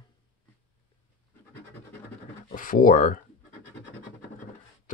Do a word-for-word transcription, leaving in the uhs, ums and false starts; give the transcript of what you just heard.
A four.